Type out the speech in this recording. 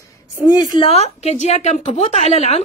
سنيسله كتجي هكا مقبوطه على العنق.